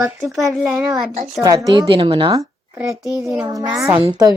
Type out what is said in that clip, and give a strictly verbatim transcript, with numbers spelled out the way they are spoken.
భక్తిపరులైన వారితో ప్రతి దినమున ప్రతి దినమున సొంత.